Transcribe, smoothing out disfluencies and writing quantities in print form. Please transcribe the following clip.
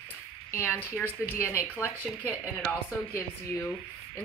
And here's the DNA collection kit, and it also gives you